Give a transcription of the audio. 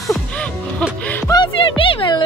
How's your day, my